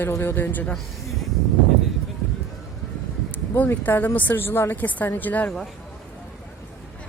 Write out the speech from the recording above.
Oluyordu önceden. Bol miktarda mısırcılarla kestaneciler var.